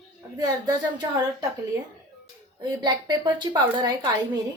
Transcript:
अगदी अर्धा चमचा हळद टाकली आहे. ही ब्लॅक पेपरची पावडर आहे, काळी मिरी.